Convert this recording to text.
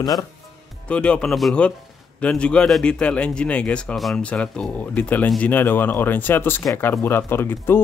Benar. Tuh dia openable hood. Dan juga ada detail engine-nya guys. Kalau kalian bisa lihat tuh, detail engine-nya ada warna orange-nya, terus kayak karburator gitu.